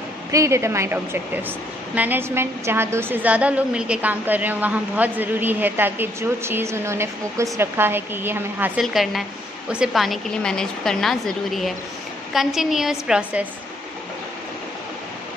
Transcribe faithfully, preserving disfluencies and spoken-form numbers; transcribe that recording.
Predetermined objectives. Management जहाँ दो से ज़्यादा लोग मिलके काम कर रहे हैं, वहाँ बहुत ज़रूरी है ताकि जो चीज़ उन्होंने फोकस रखा है कि ये हमें हासिल करना है, उसे पाने के लिए मैनेज करना ज़रूरी है। Continuous process.